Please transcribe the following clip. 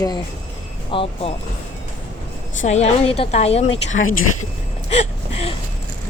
Opo. So, ayan, dito tayo, may charger.